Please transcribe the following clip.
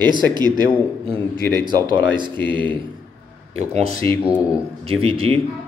Esse aqui deu um direitos autorais que eu consigo dividir.